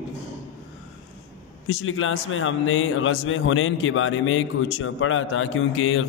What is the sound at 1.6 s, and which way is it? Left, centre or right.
A man's voice, left.